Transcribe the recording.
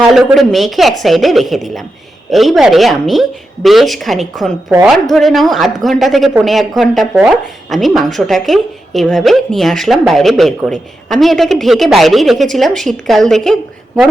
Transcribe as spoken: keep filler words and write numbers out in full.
ভালো করে মেখে এক সাইডে রেখে দিলাম। এইবারে আমি বেশ খানিকক্ষণ পর, ধরে নাও আধ ঘন্টা থেকে পৌনে এক ঘন্টা পর আমি মাংসটাকে এভাবে নিয়ে আসলাম বাইরে বের করে। আমি এটাকে ঢেকে বাইরেই রেখেছিলাম শীতকাল দেখে।